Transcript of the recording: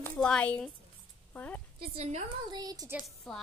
Flying. What? Just a normal day to just fly.